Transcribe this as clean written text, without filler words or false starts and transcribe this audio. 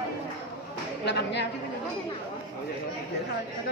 Là bằng nhau chứ có như nhau. Vậy thôi.